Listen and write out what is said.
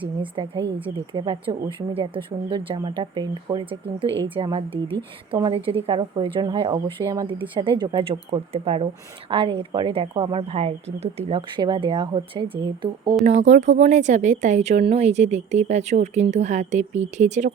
জিনিস দেখাই। এই যে দেখতে পাচ্ছ উষ্মির এত সুন্দর জামাটা পেন্ট করেছে কিন্তু এই যে আমার দিদি। তোমাদের যদি কারো প্রয়োজন হয় অবশ্যই আমার দিদির সাথে যোগাযোগ করতে পারো। আর এরপরে দেখো আমার ভাইয়ের কিন্তু তিলক সেবা দেওয়া হচ্ছে, যেহেতু ও নগর ভবনে যাবে তাই জন্য এই যে দেখতেই পাচ্ছ ওর কিন্তু হাতে পিঠে যেরকম।